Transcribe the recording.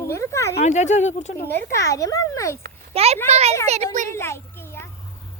ആ ചാച്ചാ, കുറിച്ചോണ്ടോ. പിന്നെ ഒരു കാര്യം മറന്നുപോയി. ഞാൻ ഇപ്പൊ ചെരുപ്പ് ലൈക്ക് ചെയ്യാ.